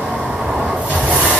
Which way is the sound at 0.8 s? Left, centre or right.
Right.